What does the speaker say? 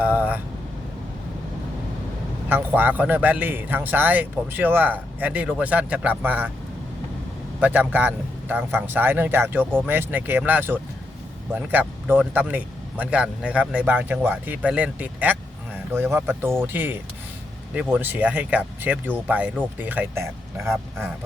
ทางขวาคอนเนอร์แบดลี่ทางซ้ายผมเชื่อว่าแอนดี้โรเบอร์สันจะกลับมา ประจำการทางฝั่งซ้ายเนื่องจากโจโกเมสในเกมล่าสุด เหมือนกับโดนตำหนิเหมือนกันนะครับในบางจังหวะที่ไปเล่นติดแอคโดยเฉพาะประตูที่ ลิเวอร์พูลเสียให้กับเชฟยูไปลูกตีไข่แตกนะครับ